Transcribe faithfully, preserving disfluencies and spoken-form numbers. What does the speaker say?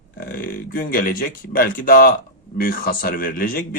E, gün gelecek belki daha büyük hasar verilecek.